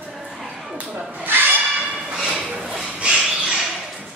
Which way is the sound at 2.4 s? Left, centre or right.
Right.